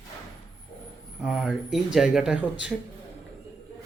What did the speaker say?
আর এই জায়গাটা হচ্ছে।